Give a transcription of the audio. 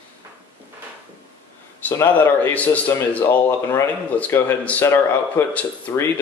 So now that our A system is all up and running, let's go ahead and set our output to 3